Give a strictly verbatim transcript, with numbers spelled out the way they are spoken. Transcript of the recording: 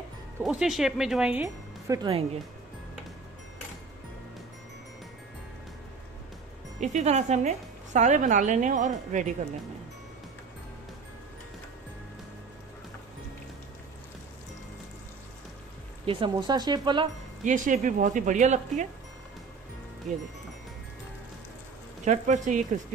तो उसी शेप में जो है ये फिट रहेंगे। इसी तरह से हमने सारे बना लेने हैं और रेडी कर लेने हैं। ये समोसा शेप वाला, ये शेप भी बहुत ही बढ़िया लगती है। ये देखिए झटपट से ये क्रिस्पी।